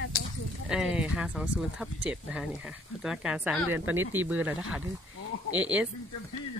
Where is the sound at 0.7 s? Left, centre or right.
Centre.